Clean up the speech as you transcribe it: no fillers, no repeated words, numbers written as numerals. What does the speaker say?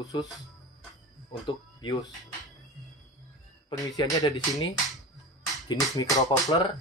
Khusus untuk BIOS. Pengisiannya ada di sini, jenis microcoupler.